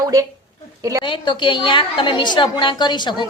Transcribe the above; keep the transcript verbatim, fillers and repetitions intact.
ઉડે. એટલે તો કે અહીંયા તમે મિશ્ર અપૂર્ણાંક કરી શકો.